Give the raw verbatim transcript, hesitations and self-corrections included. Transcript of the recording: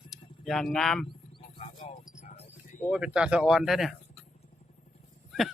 อย่างงาม โอ้ยเป็นตาสะออนแท้เนี่ย